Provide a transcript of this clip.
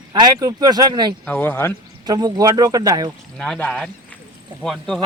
આ એક રૂપિયો શક નહીં? હવે હન. તો હું ગોડો કે ડાયો? ના ડાયર ફોન તો.